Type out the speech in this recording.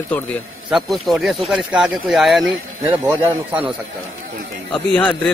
तोड़ दिया, सब कुछ तोड़ दिया। शुक्र इसका आगे कोई आया नहीं, नहीं तो बहुत ज्यादा नुकसान हो सकता था। अभी यहाँ।